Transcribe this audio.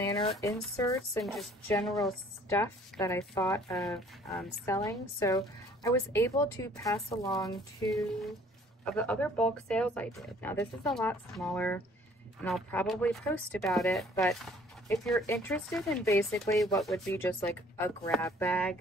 Planner inserts and just general stuff that I thought of selling. So I was able to pass along two of the other bulk sales I did. Now this is a lot smaller and I'll probably post about it, but if you're interested in basically what would be just like a grab bag.